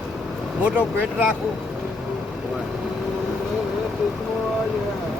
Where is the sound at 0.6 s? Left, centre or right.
Centre.